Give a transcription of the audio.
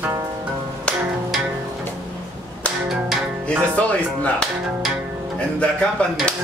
He's a soloist now, and the accompaniment.